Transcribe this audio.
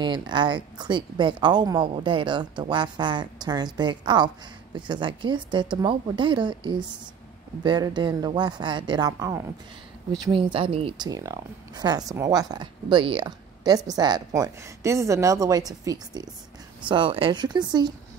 I click back on mobile data, the Wi-Fi turns back off, because I guess that the mobile data is better than the Wi-Fi that I'm on, which means I need to, find some more Wi-Fi. But yeah, that's beside the point. This is another way to fix this. So as you can see,